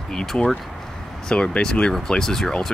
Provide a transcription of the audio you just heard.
eTorque. So it basically replaces your